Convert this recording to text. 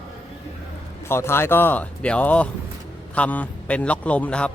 เผาท้ายก็เดี๋ยว ทำเป็นล็อกลมนะครับ